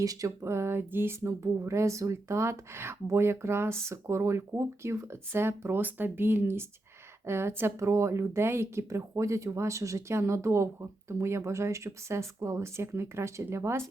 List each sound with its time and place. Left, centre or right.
0.0 s a woman's voice: right
1.3 s a woman's voice: right